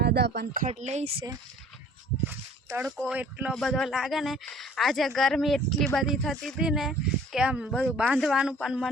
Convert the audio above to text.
દાદા પણ ખડ લે છે. તડકો એટલો બધો લાગે ને, આજે ગરમી એટલી બધી થતી હતી ને કે આમ બધું બાંધવાનું પણ મન.